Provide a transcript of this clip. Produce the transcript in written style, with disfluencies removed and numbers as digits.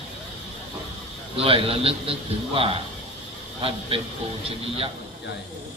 ด้วยระลึกนึกถึงว่า ท่านเป็นปูชนียบุคคล